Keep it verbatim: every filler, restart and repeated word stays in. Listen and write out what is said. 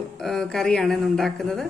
കറിയാണ് ഇന്ന് ഉണ്ടാക്കുന്നത്.